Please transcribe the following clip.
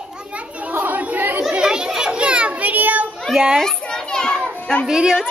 Are you taking a video? Yes. I'm video.